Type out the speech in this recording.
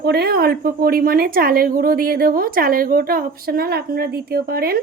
করে অল্প পরিমাণে চালের গুঁড়ো দিয়ে দেবো। চালের গুঁড়োটা অপশনাল, আপনারা দিতেও পারেন।